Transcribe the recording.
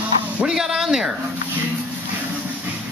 What do you got on there?